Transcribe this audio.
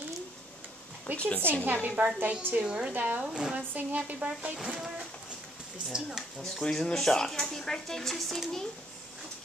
We could sing happy birthday to her, though. You want to sing happy birthday to her? Yeah. Squeezing the shot. Sing happy birthday to Sydney.